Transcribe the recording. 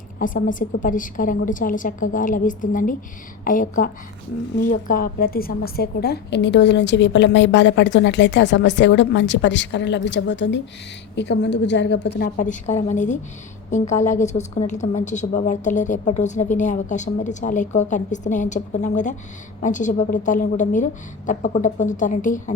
ఆ సమస్యకు పరిష్కారం కూడా చాలా చక్కగా లభిస్తుందండి. ఆ యొక్క మీ యొక్క ప్రతి సమస్య కూడా ఎన్ని రోజుల నుంచి విఫలమై బాధపడుతున్నట్లయితే ఆ సమస్య కూడా మంచి పరిష్కారం లభించబోతుంది. ఇక ముందుకు జరగబోతున్న ఆ పరిష్కారం అనేది ఇంకా అలాగే చూసుకున్నట్లయితే మంచి శుభవార్తలు రేపటి రోజున వినే అవకాశం అయితే చాలా ఎక్కువ కనిపిస్తున్నాయని చెప్పుకున్నాం కదా. మంచి శుభ ఫలితాలను కూడా మీరు తప్పకుండా పొందుతారండి.